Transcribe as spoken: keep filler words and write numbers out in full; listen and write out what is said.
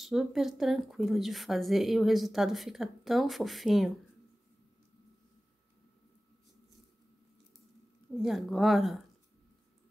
Super tranquilo de fazer e o resultado fica tão fofinho. E agora,